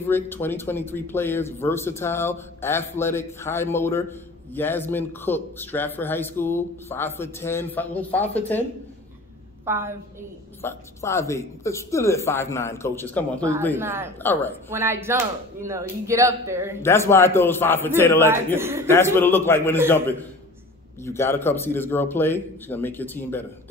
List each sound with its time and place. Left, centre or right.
0.0 s a man's voice: centre
9.7 s speech: centre
10.6 s a man's voice: centre
13.7 s speech: centre
14.2 s a man's voice: centre
14.7 s speech: centre
16.8 s a man's voice: centre
18.3 s speech: centre
18.9 s a man's voice: centre
21.0 s a man's voice: centre